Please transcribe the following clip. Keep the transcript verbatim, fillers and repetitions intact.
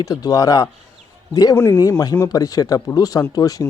ద్వారా దేవునిని మహిమపరిచేటప్పుడు సంతోషించ.